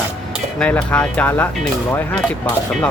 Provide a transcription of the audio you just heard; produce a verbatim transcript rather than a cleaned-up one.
ในราคาจานละ หนึ่งร้อยห้าสิบ บาทสำหรับ